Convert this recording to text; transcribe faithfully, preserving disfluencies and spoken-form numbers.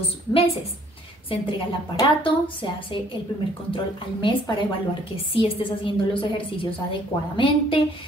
Meses. Se entrega el aparato, se hace el primer control al mes para evaluar que sí estés haciendo los ejercicios adecuadamente.